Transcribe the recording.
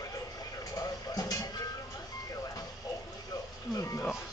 Go.